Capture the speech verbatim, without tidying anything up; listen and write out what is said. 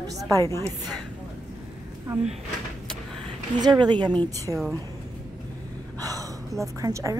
Just buy these. Um, these are really yummy too. Oh, Love Crunch. I